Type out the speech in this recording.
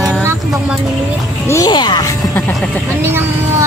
Enak bang-bangin duit. Iya. Mending yang mau.